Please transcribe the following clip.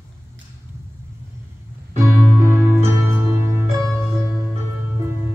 (no speech)